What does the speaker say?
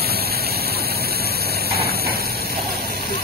(no speech)